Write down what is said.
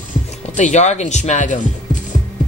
What the Yargan Schmagum?